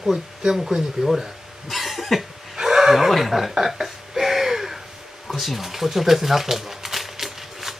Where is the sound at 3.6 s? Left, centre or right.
Centre.